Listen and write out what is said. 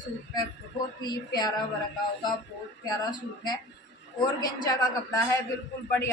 Suit पे बहुत ही प्यारा वर्क आओगा, बहुत प्यारा सूट है और गेंजा का कपड़ा है, बिल्कुल बढ़िया।